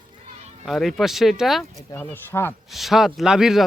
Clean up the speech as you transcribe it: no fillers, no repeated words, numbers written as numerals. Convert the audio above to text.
আর এই পাশে এটা? এটা হলো 7। 7, লাভির।